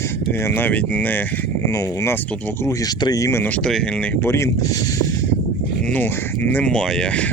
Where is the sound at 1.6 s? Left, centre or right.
Left.